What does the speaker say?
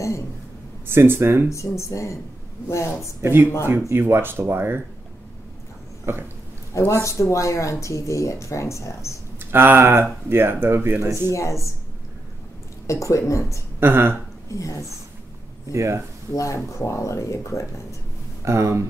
Since then? Since then. Well, it's been a month. You've watched The Wire? Okay. I watched The Wire on TV at Frank's house. Ah, yeah, that would be a nice... Because he has equipment. Uh-huh. He has lab quality equipment.